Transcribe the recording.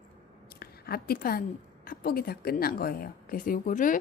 앞뒤판 합복이 다 끝난 거예요. 그래서 요거를